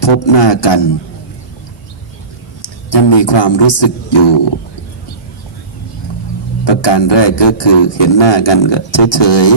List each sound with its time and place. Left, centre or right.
0.0 s speech: left
2.6 s a man's voice: left
6.7 s speech: left